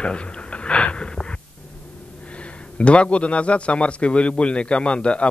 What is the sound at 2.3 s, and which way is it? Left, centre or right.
A man's voice, left.